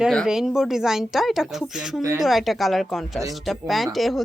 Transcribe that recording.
Rainbow ডিজাইনটা, এটা খুব সুন্দর একটা কালার কন্ট্রাস্ট। এটা প্যান্ট, এ।